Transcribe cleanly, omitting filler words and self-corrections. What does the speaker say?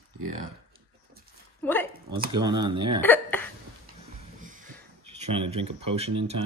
Yeah. What? What's going on there? She's trying to drink a potion in time.